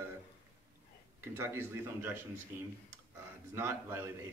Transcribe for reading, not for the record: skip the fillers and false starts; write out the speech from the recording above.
Kentucky's lethal injection scheme does not violate the